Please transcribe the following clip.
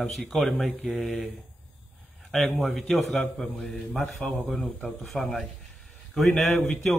Nau siʻi kole mai ke ʻai ange muʻa ha vitiō fekauʻaki pea mo e mahaki fakaʻauha ko eni ʻoku tau tofanga ai. Koeʻuhi naʻe ʻi ai e vitiō.